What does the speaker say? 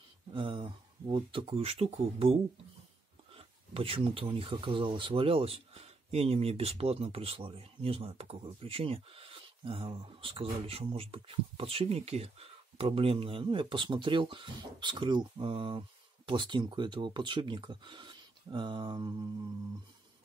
Вот такую штуку, БУ, почему-то у них оказалось, валялось, и они мне бесплатно прислали. Не знаю, по какой причине. Сказали, что, может быть, подшипники проблемные. Ну, я посмотрел, вскрыл пластинку этого подшипника.